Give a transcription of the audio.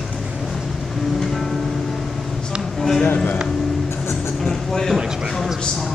So I'm gonna play a cover song.